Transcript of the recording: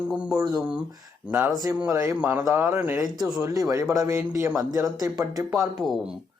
பொழுதும் நரசிம்மரை மனதார நினைத்து சொல்லி வழிபட வேண்டிய மந்திரத்தை பற்றி பார்ப்போம்.